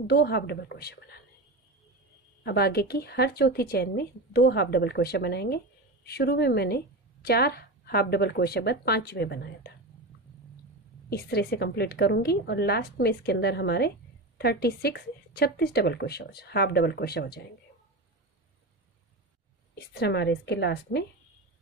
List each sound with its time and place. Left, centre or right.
0.0 s speech: left
2.4 s speech: left
11.1 s speech: left
19.7 s speech: left